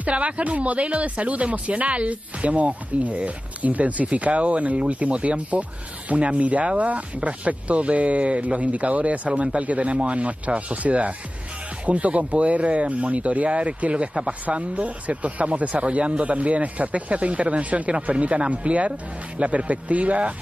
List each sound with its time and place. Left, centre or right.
0.0 s speech: right